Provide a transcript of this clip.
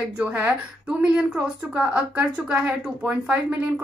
जो है 2 million cross कर चुका है, 2.5 मिलियन।